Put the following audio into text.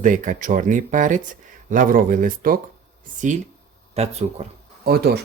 Гвоздика, чорний перець, лавровий листок, сіль та цукор. Отож,